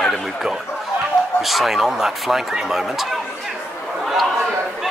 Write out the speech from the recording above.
And we've got Hussein on that flank at the moment.